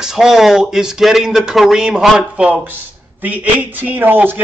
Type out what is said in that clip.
Hole is getting the Kareem Hunt, folks. The 18 hole's getting.